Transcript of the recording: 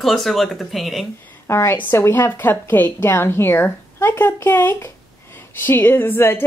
Closer look at the painting. All right, so we have Cupcake down here. Hi, Cupcake. She is